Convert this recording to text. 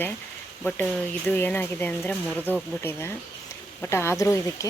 But ಇದು ಏನಾಗಿದೆ ಅಂದರೆ ಮುರಿದು ಹೋಗ್ಬಿಟ್ಟಿದೆ. ಬಟ್ ಆದರೂ ಇದಕ್ಕೆ.